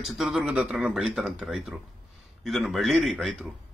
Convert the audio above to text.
ಚಿತ್ರದುರ್ಗದ ಹತ್ರನ ಬೆಳೀತಾರಂತೆ ರೈತರು. ಇದನ್ನು ಬೆಳೀರಿ ರೈತರು.